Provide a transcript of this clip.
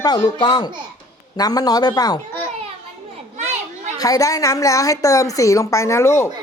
เปล่าลูกกล้อง น้ำมันน้อยไปเปล่า ใครได้น้ำแล้วให้เติมสีลงไปนะลูก